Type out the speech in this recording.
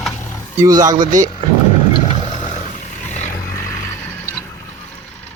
Use ಆಗ್ತೈತಿ.